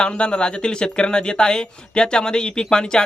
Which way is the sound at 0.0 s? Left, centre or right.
Left.